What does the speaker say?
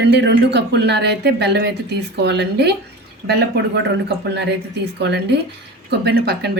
2 కప్పులున్నర అయితే బెల్లం అయితే తీసుకోవాలండి. బెల్ల పొడి కూడా 2 కప్పులున్నర అయితే తీసుకోవాలండి. కొబ్బరిని పక్కన.